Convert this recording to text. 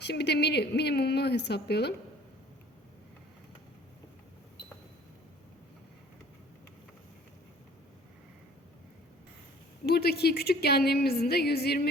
Şimdi de minimumu hesaplayalım. Buradaki küçük genlerimizin de 120.